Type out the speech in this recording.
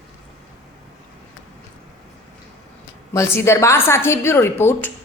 મલસી દરબાર સાથે bureau report.